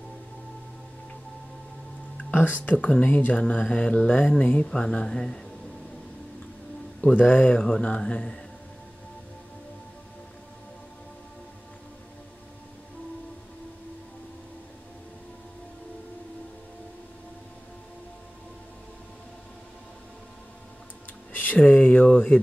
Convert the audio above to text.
अस्त को नहीं जाना है, लय नहीं पाना है, उदय होना है। श्रेयो हि।